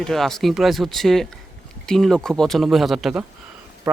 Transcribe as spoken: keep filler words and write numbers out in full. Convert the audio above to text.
এটার asking price হচ্ছে তিন লক্ষ পঁচানব্বই হাজার টাকা।